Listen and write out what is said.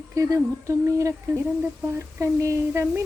இருக்குது முத்தும் இறக்கு இருந்து பார்க்க நேரம்.